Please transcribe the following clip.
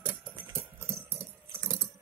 (no speech)